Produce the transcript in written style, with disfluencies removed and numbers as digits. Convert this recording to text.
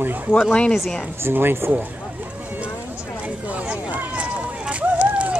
What lane is he in? He's in lane 4.